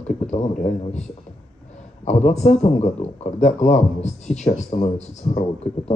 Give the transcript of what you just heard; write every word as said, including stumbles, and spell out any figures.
Капиталом реального сектора. А в двадцатом году, когда главным сейчас становится цифровой капитал,